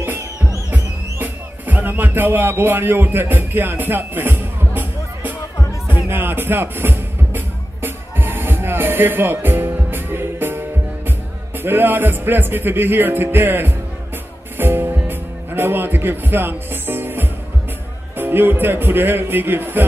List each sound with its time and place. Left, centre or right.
0.7 s music: right
18.1 s speech: right